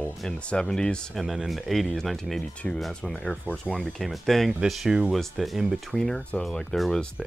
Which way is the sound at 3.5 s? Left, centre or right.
Left.